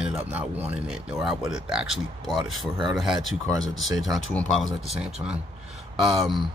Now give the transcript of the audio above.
Ended up not wanting it, or I would have actually bought it for her. I would have had two cars at the same time, two Impalas at the same time.